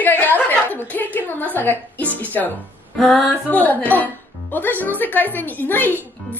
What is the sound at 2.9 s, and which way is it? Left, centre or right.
Speech, centre.